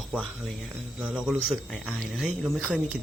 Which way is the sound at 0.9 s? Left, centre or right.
Centre.